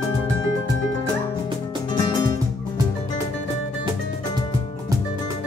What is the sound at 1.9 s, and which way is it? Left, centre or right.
Music, centre.